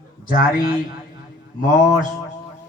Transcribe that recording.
જારી, મોસ.